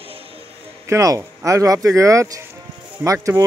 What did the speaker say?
Genau, also habt ihr gehört, Magdeburg.